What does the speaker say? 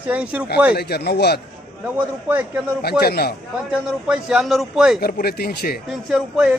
86 रुपये. काकाला विचार 90. 90 रुपये, 91 रुपये. 95. 95 रुपये, 96 रुपये. करपुरे 300. 300 रुपये.